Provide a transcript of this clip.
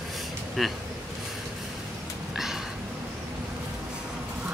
うん。